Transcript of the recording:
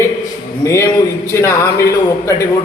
మేము ఇచ్చిన హామీలు ఒక్కటి కూడా.